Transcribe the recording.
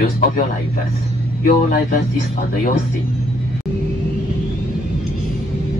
Use of your life vest. Your life vest is under your seat.